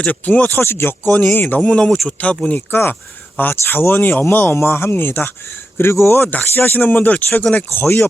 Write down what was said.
이제 붕어 서식 여건이 너무너무 좋다 보니까 자원이 어마어마합니다. 그리고 낚시하시는 분들 최근에 거의